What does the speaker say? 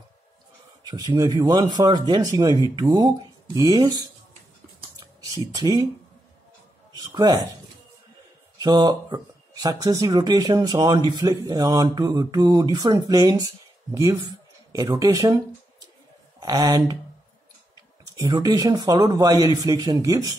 So sigma V1 first, then sigma V2 is C3 square. So successive rotations on two different planes give a rotation, and a rotation followed by a reflection gives